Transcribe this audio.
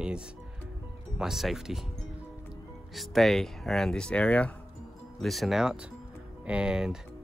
Is my safety. Stay around this area, listen out, and